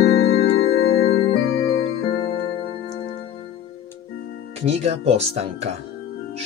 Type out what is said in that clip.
Knjiga Postanka.